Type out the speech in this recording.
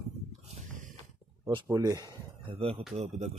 Ως πολύ. Εδώ έχω το